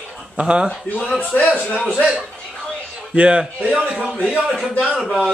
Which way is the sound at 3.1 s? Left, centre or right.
Right.